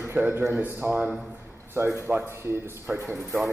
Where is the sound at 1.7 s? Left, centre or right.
Right.